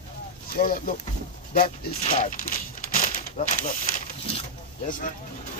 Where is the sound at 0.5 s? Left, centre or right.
Left.